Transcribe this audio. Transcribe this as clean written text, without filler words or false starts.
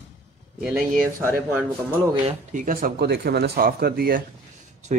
ये लें, ये सारे पॉइंट मुकम्मल हो गए हैं, ठीक है। सबको देखें मैंने साफ़ कर दिया है। सो।